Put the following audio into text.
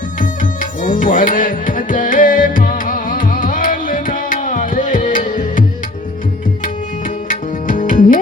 કુંવર અજય માલ.